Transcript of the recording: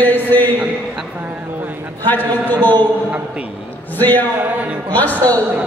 AC 2.0 Turbo 5 tỷ. GL Master.